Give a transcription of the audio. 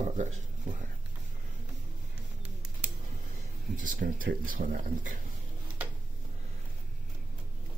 Oh, that's right. I'm just going to take this one out and.